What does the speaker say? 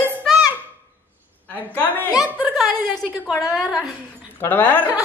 I'm coming. ഞാൻ എത്ര കാലം വിചാരിച്ചു കൊടവേറാണ്. കൊടവേർ.